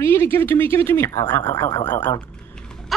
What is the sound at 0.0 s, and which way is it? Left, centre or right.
Speech, left.